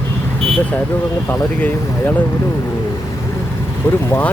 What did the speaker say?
എന്റെ ശരീരം അങ്ങ് തളരുകയും അയാൾ ഒരു.